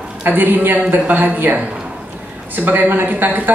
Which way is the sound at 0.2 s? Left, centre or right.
Right.